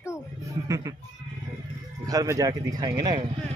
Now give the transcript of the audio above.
घर में जाके दिखाएंगे ना।